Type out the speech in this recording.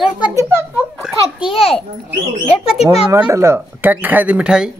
गणपति बाप्पा खाती है। गणपति बाप्पा। मम्मी लो क्या खाई थी मिठाई?